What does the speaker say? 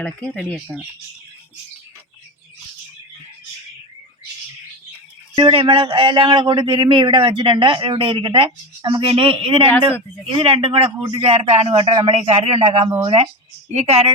ഇളക്കി റെഡിയാക്കണം. ഇവിടെ നമ്മൾ എല്ലാം കൂടെ കൂടി തിരുമ്മി ഇവിടെ വെച്ചിട്ടുണ്ട്. ഇവിടെ ഇരിക്കട്ടെ. നമുക്കിനി ഇത് രണ്ടും കൂടെ കൂട്ടി ചേർത്താണ് കേട്ടോ നമ്മൾ ഈ കറി ഉണ്ടാക്കാൻ പോകുന്നത്. ഈ കറി.